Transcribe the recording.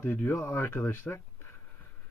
Ediyor arkadaşlar.